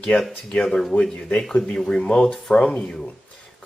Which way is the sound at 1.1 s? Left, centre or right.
Left.